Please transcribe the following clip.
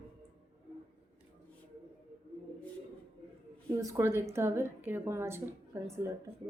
Use করে দেখতে হবে কীরকম আছে কনসিলারটা।